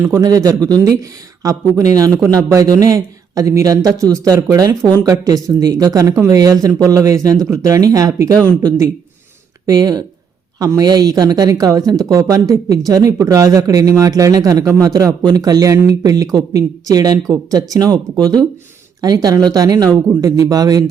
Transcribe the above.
అనుకున్నదే జరుగుతుంది. అప్పుకు నేను అనుకున్న అబ్బాయితోనే, అది మీరంతా చూస్తారు కూడా అని ఫోన్ కట్ చేస్తుంది. ఇంకా కనకం వేయాల్సిన పొల్ల వేసినందుకు రుద్రాణి హ్యాపీగా ఉంటుంది. అమ్మయ్య, ఈ కనకానికి కావాల్సినంత కోపాన్ని తెప్పించాను. ఇప్పుడు రాజు అక్కడ ఎన్ని మాట్లాడినా కనకం మాత్రం అప్పుని కళ్యాణ్ని పెళ్లికి ఒప్పించేయడానికి చచ్చినా ఒప్పుకోదు అని తనలో తానే నవ్వుకుంటుంది. బాగా.